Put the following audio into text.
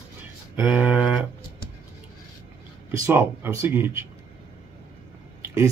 Pessoal, é o seguinte.